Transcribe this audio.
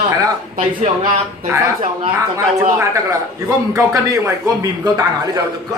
係啦。第二次又壓，第三次又壓，就夠啦。壓得㗎啦。如果唔夠筋，你認為個面唔夠彈牙，你就。